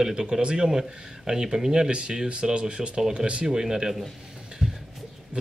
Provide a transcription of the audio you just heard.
Только разъемы, они поменялись, и сразу все стало красиво и нарядно. В